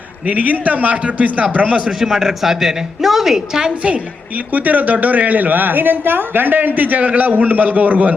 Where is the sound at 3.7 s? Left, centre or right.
Right.